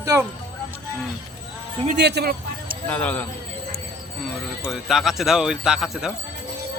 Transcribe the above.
একদম। তুমি দিয়েছে বলো। দাও দাও দাও। তাকাচ্ছে দাও, ওই তাকাচ্ছে দাও।